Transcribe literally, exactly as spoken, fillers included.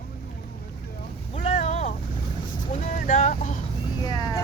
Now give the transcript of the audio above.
몰라요. 오늘 나 어, 이야.